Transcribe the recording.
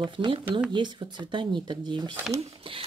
Нет, но есть вот цвета ниток DMC.